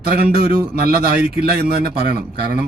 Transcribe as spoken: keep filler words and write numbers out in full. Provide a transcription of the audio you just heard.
അത്ര കണ്ട് ഒരു നല്ലതായിരിക്കില്ല എന്ന് തന്നെ പറയണം. കാരണം.